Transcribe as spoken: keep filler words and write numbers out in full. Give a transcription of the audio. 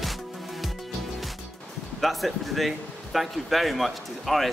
That's it for today. Thank you very much to R S.